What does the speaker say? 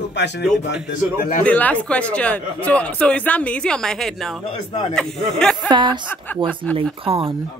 Passionate about the last question. So is that me? Is it on my head now? No, it's not. First was Laycon.